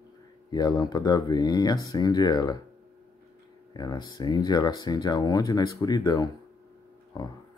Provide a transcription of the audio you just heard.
E a lâmpada vem e acende ela. Ela acende aonde? Na escuridão. Ó.